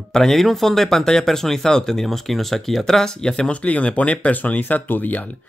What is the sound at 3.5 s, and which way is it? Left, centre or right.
Speech, left.